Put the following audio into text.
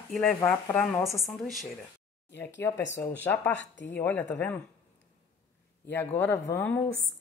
E levar para nossa sanduicheira. E aqui, ó, pessoal, eu já parti, olha, tá vendo? E agora vamos